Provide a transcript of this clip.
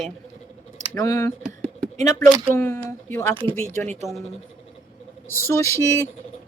Nung in-upload kong yung aking video nitong sushi.